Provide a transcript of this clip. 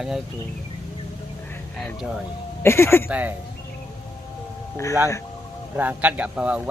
Itu enjoy, santai. Pulang berangkat nggak bawa uang.